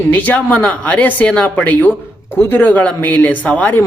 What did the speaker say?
ನಿಜಾಮನ ಅರೆ ಸೇನಾಪಡೆಯು ಕುದುರೆಗಳ ಮೇಲೆ ಸವಾರಿ.